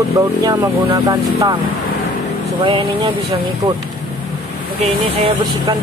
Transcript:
Bautnya menggunakan stang supaya ininya bisa ngikut. Oke, ini saya bersihkan.